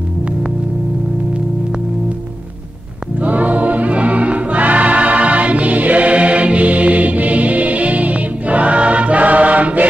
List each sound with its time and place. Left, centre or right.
3.2 s choir: right